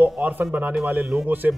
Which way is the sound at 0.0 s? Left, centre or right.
Right.